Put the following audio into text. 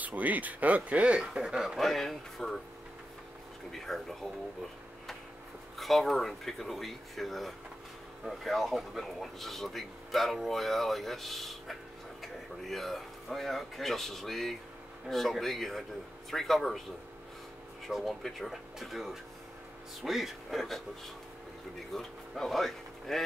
Sweet. Okay. And for, it's going to be hard to hold, but for cover and pick of the week. Okay, I'll hold the middle one. This is a big battle royale, I guess. Okay. For the Oh yeah, okay. Justice League. So big you had to three covers to show one picture. To do it. Sweet. That looks like it's gonna be good. I like.